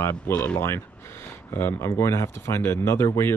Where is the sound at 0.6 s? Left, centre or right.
Left.